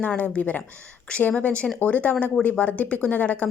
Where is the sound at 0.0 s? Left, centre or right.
Left.